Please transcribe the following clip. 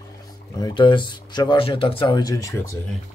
No i to jest przeważnie tak cały dzień świecę, nie?